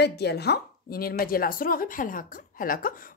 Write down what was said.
ديالها، يعني الماء ديالها عصروها غير بحال هكا بحال هكا.